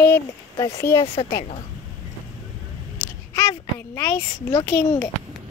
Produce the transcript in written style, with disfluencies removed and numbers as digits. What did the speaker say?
Garcia Sotelo. Have a nice looking.